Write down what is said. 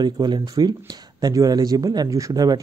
Equivalent field, then you are eligible, and you should have at